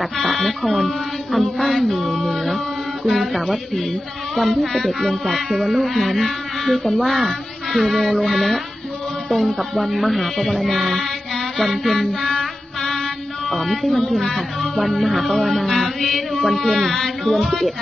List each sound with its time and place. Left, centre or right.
0.2 s music: centre
6.1 s a sound: centre
6.9 s speech: centre
7.2 s female singing: centre
8.3 s music: centre
12.3 s music: centre
13.5 s music: centre
16.3 s speech: centre
16.8 s music: centre